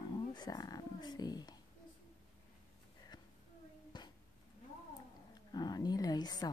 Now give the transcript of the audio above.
3 4นี่เหลืออีก